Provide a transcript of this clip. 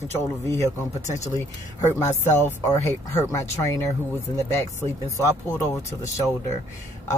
Control the vehicle and potentially hurt myself or hurt my trainer who was in the back sleeping. So I pulled over to the shoulder.